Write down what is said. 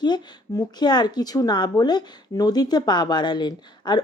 মুখে আর কিছু না বলে নদীতে পা বাড়ালেন। আর।